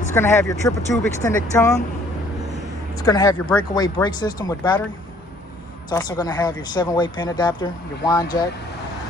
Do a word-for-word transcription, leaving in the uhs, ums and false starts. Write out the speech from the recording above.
It's gonna have your triple tube extended tongue. It's gonna have your breakaway brake system with battery. It's also gonna have your seven-way pin adapter, your wine jack.